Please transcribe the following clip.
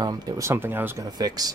It was something I was going to fix.